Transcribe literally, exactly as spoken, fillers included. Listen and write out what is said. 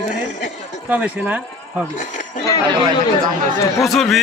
তবে সে না হবে। প্রচুর ভিড়।